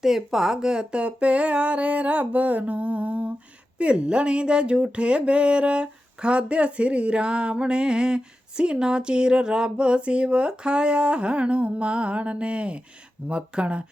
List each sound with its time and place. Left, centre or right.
0.0 s speech: centre